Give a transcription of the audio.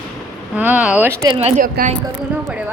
હા, હોસ્ટેલમાં જો કાંઈ કરવું ન પડે.